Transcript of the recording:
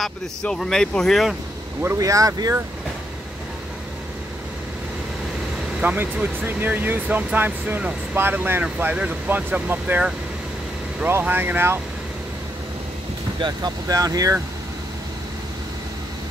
Top of this silver maple here. And what do we have here? Coming to a tree near you sometime soon, a spotted lanternfly. There's a bunch of them up there. They're all hanging out. Got a couple down here.